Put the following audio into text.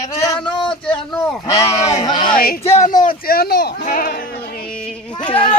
ચેનો ચેનો હાય હાય, ચેનો ચેનો.